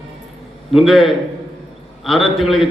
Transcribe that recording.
ಮುಂದೆ 6 ತಿಂಗಳಿಗೆ.